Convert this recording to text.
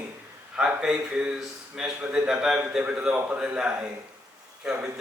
हा काही फेस मॅचमध्ये डाटा विद्यापीठाचा वापरलेला आहे किंवा.